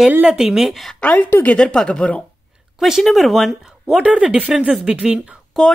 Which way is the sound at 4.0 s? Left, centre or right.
Right.